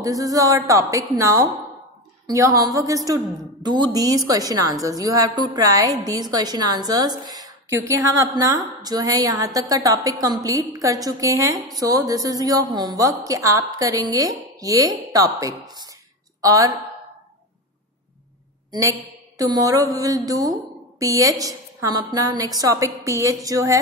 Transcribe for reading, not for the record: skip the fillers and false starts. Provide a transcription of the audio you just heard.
This is our topic. Now your homework is to do these question answers. You have to try these question answers, क्योंकि हम अपना जो है यहाँ तक का टॉपिक कंप्लीट कर चुके हैं। So this is your homework कि आप करेंगे ये टॉपिक। और next tomorrow we will do pH। हम अपना next topic pH जो है।